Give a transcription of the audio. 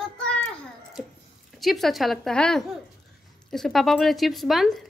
Chips अच्छा लगता है। इसके पापा बोले चिप्स बंद।